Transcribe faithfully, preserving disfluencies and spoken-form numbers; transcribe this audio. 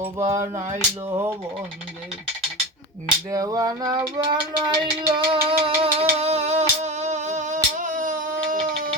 বানাইল বন্দে, দেওয়ানা বানাইল।